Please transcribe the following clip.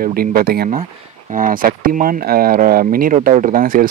அப்படின்னு பார்த்தீங்கன்னா Shaktimaan mini rotavator தாங்க சேல்ஸ்.